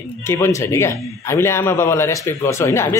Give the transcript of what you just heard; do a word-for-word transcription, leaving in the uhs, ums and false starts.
केही पनि छैन क्या। हामीले आमा बाबालाई रेस्पेक्ट गर्छौँ होइन, हामीले।